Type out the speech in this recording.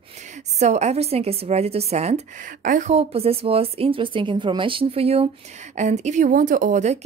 So everything is ready to send. I hope this was interesting information for you. And if you want to order